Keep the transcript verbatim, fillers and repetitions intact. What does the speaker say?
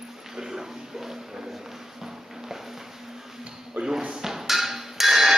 Oh, Jungs.